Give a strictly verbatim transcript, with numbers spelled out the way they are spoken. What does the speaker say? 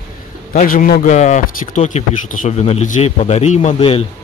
Также много в ТикТоке пишут, особенно людей, подари модель.